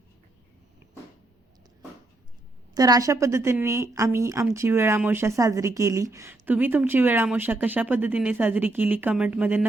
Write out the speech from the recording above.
तर अशा पद्धतीने आम्ही आमची वेळामोशा साजरी केली. तुम्ही तुमची वेळामोशा कशा पद्धतीने साजरी केली कमेंटमध्ये.